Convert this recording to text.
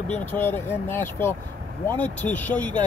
Beaman Toyota in Nashville. Wanted to show you guys.